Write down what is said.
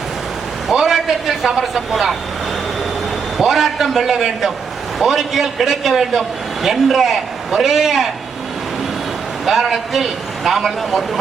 போராட்டத்தில் சமரசம் கூடாது, போராட்டம் வெல்ல வேண்டும், கோரிக்கைகள் கிடைக்க வேண்டும் என்ற ஒரே காரணத்தில் நாமெல்லாம் ஒன்று.